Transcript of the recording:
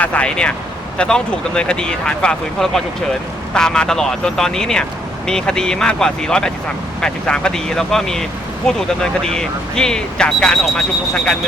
ศัยเนี่ยจะต้องถูกดำเนินคดีฐานฝ่าฝืนพรกฉุกเฉินตามมาตลอด จนตอนนี้เนี่ยมีคดีมากกว่า 483 83 คดี แล้วก็มีผู้ถูกดำเนินคดีที่จากการออกมาชุมนุมทางการเมือง